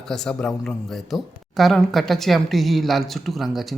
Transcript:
असा ब्राऊन रंग येतो, कारण कटाची आमटी ही लाल चुटूक रंगाची.